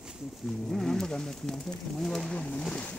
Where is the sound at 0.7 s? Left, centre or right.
Centre.